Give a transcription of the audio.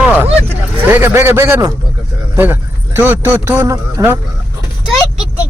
ಬೇಗ ಬೇಗ ಬೇಗನು ಬೇಗ. ತೂ ತೂ ತೂ.